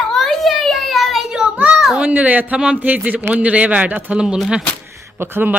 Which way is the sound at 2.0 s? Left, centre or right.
Right.